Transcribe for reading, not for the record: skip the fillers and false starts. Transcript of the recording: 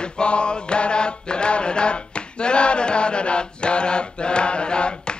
Fall da da da da da da da da da da da da da da.